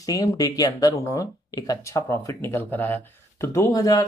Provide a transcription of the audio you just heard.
Same day के अंदर उन्होंने एक अच्छा प्रॉफिट निकल कर आया। तो 2000।